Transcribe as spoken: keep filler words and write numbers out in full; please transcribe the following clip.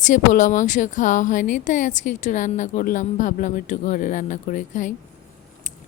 পোলাও মাংস খাওয়া হয়নি, তাই আজকে একটু রান্না করলাম, ভাবলাম একটু ঘরে রান্না করে খাই।